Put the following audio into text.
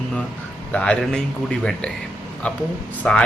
ധാരണയും കൂടി വേണ്ടേ? അപ്പോൾ.